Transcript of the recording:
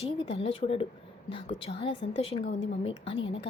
జీవితంలో చూడడు. నాకు చాలా సంతోషంగా ఉంది మమ్మీ అని అనగా.